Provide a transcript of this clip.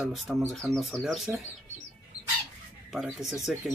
Lo estamos dejando solearse para que se sequen.